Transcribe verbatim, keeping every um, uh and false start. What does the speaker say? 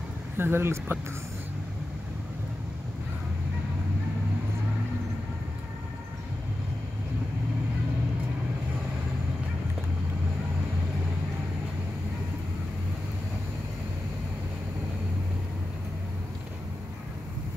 Ya salen las patas.